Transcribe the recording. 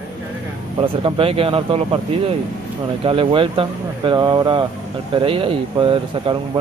Para ser campeón hay que ganar todos los partidos y bueno, hay que darle vuelta, esperar ahora al Pereira y poder sacar un buen